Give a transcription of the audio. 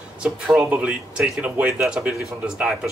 So probably taking away that ability from the snipers.